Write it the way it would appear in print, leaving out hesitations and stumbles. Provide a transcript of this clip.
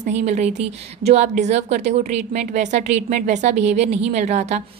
नहीं मिल रही थी, जो आप डिज़र्व करते हो ट्रीटमेंट, वैसा ट्रीटमेंट, वैसा बिहेवियर नहीं मिल रहा था।